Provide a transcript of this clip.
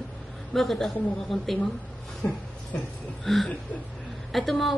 Bakit ako mukha kong timang? Ay, tumawa.